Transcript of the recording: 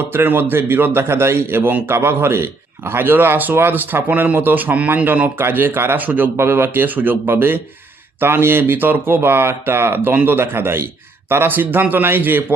গোত্রের মধ্যে বিরোধ দেখা দেয় এবং কাবা ঘরে হাজর আসওয়াদ স্থাপনের মতো সম্মানজনক কাজে কারা সুযোগ পাবে বা কে সুযোগ পাবে তা নিয়ে বিতর্ক বা একটা দ্বন্দ্ব দেখা দেয়। তারা সিদ্ধান্ত নেয় যে।